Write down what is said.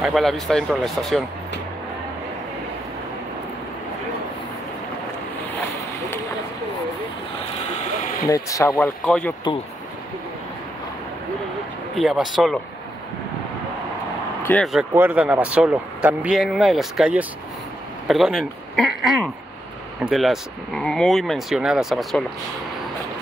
Ahí va la vista dentro de la estación. Netzahualcóyotl y Abasolo. ¿Quiénes recuerdan Abasolo? También una de las calles, perdonen, de las muy mencionadas, Abasolo.